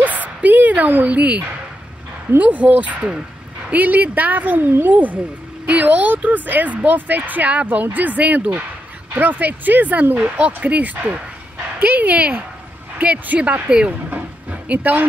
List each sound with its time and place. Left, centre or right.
0.0 s bow-wow: right
2.3 s a woman's voice: right
4.9 s a woman's voice: right
13.7 s speech: centre
14.1 s a sound: right